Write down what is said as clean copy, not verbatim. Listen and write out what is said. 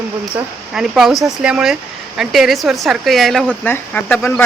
लिंबूंचं. आणि पाऊस असल्यामुळे आणि टेरेसवर सारखं यायला होत नाही. आता पण.